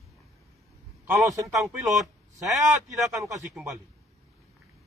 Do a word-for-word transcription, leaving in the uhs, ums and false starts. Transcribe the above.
Kalau Sentang Pilot, saya tidak akan kasih kembali.